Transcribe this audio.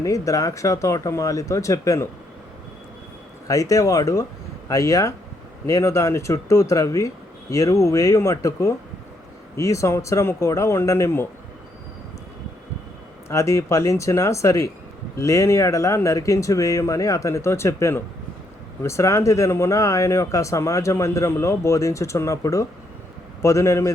ద్రాక్ష తోటమాలితో చెప్పెను. అయితే వాడు, అయ్యా, నేను దాని చుట్టూ త్రవ్వి ఎరువు వేయు మట్టుకు ఈ సంవత్సరము కూడా ఉండనిమ్ము. అది ఫలించినా సరి, లేని ఎడల నరికించి వేయుమని అతనితో చెప్పెను. విశ్రాంతి దినమున ఆయన యొక్క సమాజ మందిరంలో బోధించుచున్నప్పుడు 18.